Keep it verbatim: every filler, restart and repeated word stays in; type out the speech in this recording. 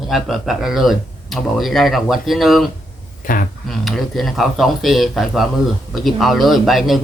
ไอ้ปละปละเลยเขาบอกว่าจะได้รางวัลที่หนึ่ง ครับ อืมเลยเขียนให้เขาสองสี่ใส่ฝ่ามือไปหยิบเอาเลยใบหนึ่ง